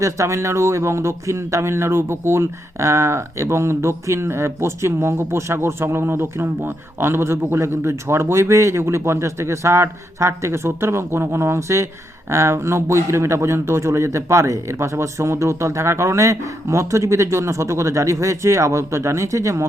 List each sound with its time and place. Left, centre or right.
0.0 s speech: right